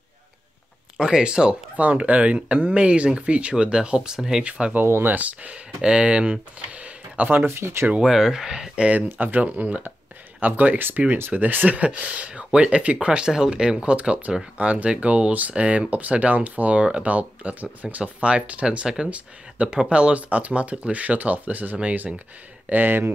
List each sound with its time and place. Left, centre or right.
1.0 s speech: centre
1.8 s speech: right
4.8 s speech: right
5.1 s speech: right
5.8 s speech: centre
7.3 s speech: right
8.0 s speech: centre; by 23.1 s right